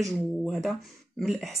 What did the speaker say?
وهذا من الأحسن.